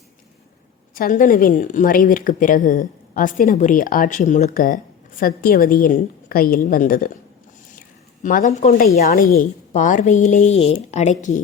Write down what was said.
சந்தனுவின் மறைவிற்கு பிறகு அஸ்தினபுரி ஆட்சி முழுக்க சத்தியவதியின் கையில் வந்தது. மதம் கொண்ட யானையை பார்வையிலேயே அடக்கி